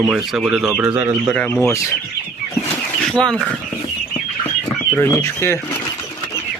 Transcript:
Думаю, все буде добре. Зараз беремо ось шланг, тройнички.